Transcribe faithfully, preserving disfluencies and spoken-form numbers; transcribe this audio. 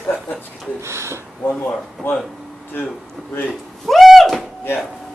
That's good. One more. One, two, three. Woo! Yeah.